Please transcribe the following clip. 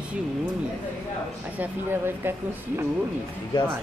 Ciúme. A Safira vai ficar com ciúme. Já.